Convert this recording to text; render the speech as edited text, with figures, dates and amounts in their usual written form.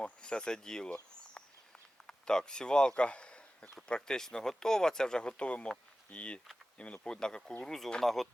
Все це діло. Так, сівалка практично готова. Це вже готуємо її іменно на кукурудзу, вона готова.